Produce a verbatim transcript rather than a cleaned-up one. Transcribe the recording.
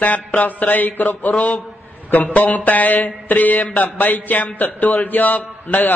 ស័ទប្រុសស្រីគ្រប់រូបកំពុងតែត្រៀមដើម្បីចាំទទួលយកនៅ។